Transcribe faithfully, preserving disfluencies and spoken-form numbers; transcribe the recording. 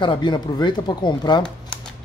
Carabina, aproveita para comprar.